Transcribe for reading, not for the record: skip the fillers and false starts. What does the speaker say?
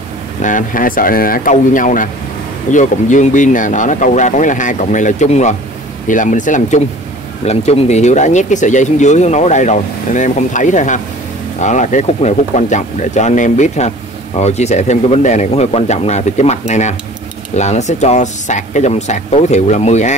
Nè, hai sợi này nó câu vô nhau nè, nó vô cụm dương pin nè, đó nó câu ra, có nghĩa là hai cụm này là chung rồi. Thì là mình sẽ làm chung. Làm chung thì Hiếu đã nhét cái sợi dây xuống dưới, Hiếu nối đây rồi anh em không thấy thôi ha. Đó là cái khúc này khúc quan trọng để cho anh em biết ha. Rồi chia sẻ thêm cái vấn đề này cũng hơi quan trọng nè. Thì cái mặt này nè là nó sẽ cho sạc cái dòng sạc tối thiểu là 10A.